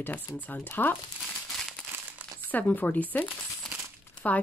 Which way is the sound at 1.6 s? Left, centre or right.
Centre.